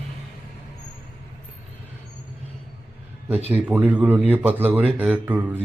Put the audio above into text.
আচ্ছা, এই পনিরগুলো নিয়ে পাতলা করে একটু।